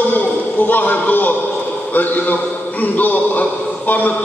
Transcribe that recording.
Поваги до пам'ятного.